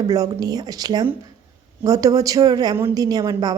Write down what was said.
Blog নিয়ে আসলাম। গত বছর এমন দিনে আমার বাবা।